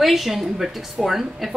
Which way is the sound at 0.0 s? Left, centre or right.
Centre.